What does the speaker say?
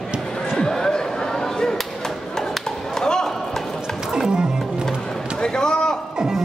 Hey, come on!